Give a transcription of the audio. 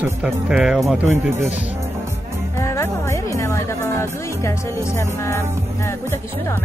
Kasutate oma tundides? Väga erinevaid, aga kõige sellisem kuidagi südame.